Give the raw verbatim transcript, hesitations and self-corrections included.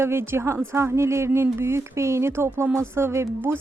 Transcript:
Ve Cihan sahnelerinin büyük beğeni toplaması ve bu